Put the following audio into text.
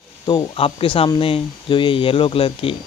तो आपके सामने जो ये येलो कलर की।